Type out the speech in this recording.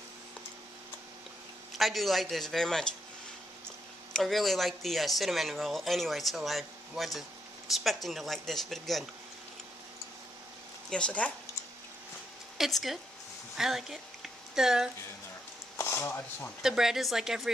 I do like this very much. I really like the cinnamon roll anyway, so I wasn't expecting to like this, but good. Yes, okay? It's good. I like it. The bread is like every